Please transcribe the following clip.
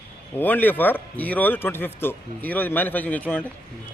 Only for ఈ రోజు 25th, ఈ రోజు మ్యానుఫ్యాక్చరింగ్ చూడండి.